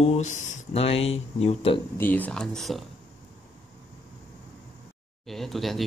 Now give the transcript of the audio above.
29 Newton. This is answer. Okay, to the end.